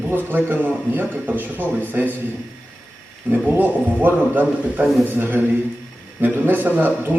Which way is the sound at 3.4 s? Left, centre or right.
Right.